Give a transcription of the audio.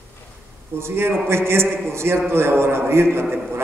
Considero pues que este concierto de ahora, abrir la temporada.